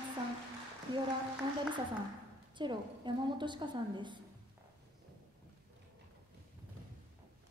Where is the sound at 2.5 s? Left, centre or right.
Centre.